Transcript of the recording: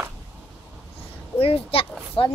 Where's that fun?